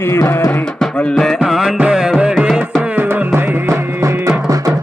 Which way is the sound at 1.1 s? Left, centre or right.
Centre.